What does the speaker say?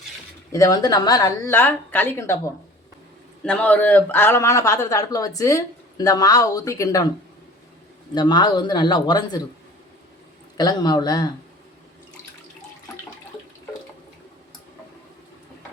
இதை வந்து நம்ம நல்லா களி கிண்ட போகிறோம். நம்ம ஒரு அகலமான பாத்திரத்தை அடுப்பில் வச்சு இந்த மாவை ஊற்றி கிண்டணும். இந்த மாவு வந்து நல்லா உறைஞ்சிருது கிழங்கு மாவில்.